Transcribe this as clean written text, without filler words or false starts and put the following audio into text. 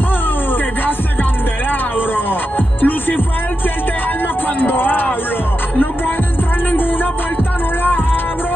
Que clase candelabro. Lucifer pierde alma cuando hablo. No puede entrar ninguna puerta, no la abro.